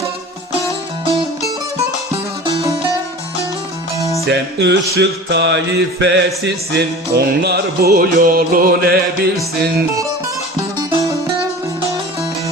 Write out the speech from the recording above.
Sen ışık taifesisin, onlar bu yolu ne bilsin.